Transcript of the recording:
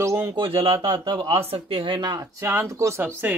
लोगों को जलाता तब आ सकते हैं ना चांद को सबसे.